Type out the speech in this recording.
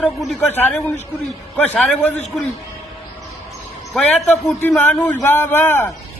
কোটি, কয় 19.5 কোটি, কয় 25.5 কোটি, কয় এত কোটি মানুষ বাবা।